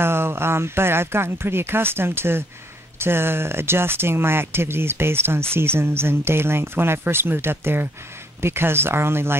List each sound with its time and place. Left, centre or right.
0.0 s speech: right